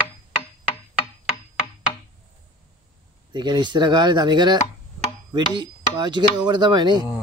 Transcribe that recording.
ඒ කියන්නේ ඉස්සර කාලේ තනිකර වෙඩි පාවිච්චි කරේ ඕකට තමයි නේ.